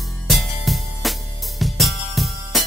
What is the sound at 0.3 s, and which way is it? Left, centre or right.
Music, centre.